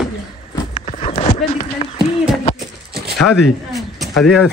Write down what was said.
هذه.